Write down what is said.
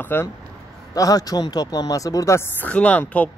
Baxın, daha kom toplanması. Burada sıxılan top.